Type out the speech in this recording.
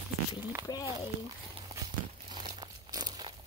He's pretty brave.